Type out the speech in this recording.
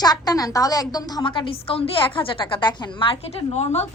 চারটা নেন তাহলে একদম ধামাকা ডিসকাউন্ট দিয়ে 1000 টাকা। দেখেন মার্কেটের নর্মাল।